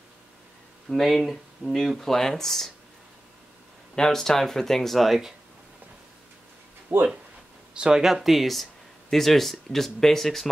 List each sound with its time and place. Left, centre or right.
0.8 s speech: centre
3.9 s speech: centre
6.9 s speech: right
7.7 s speech: centre
8.0 s speech: centre